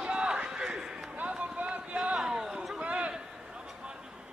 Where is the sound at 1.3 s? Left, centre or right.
Right.